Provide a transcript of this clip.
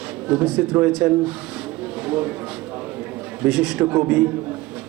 উপস্থিত রয়েছেন বিশিষ্ট কবি।